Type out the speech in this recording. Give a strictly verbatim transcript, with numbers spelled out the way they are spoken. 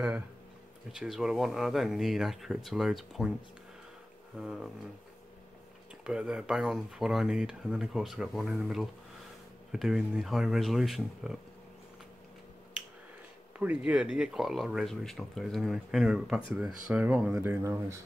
There, which is what I want. And I don't need accurate to loads of points, um, but they're bang on for what I need. And then of course I've got one in the middle for doing the high resolution, but pretty good. You get quite a lot of resolution off those anyway. Anyway, but back to this. So what I'm gonna do now is